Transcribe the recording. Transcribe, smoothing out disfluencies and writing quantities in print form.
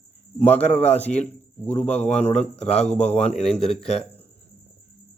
மகர ராசியில் குரு பகவானுடன் ராகு பகவான் இணைந்திருக்க.